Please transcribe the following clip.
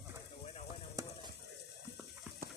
Buena, buena, muy buena.